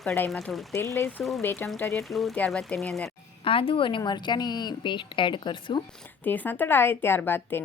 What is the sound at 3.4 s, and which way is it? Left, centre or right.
A woman's voice, left.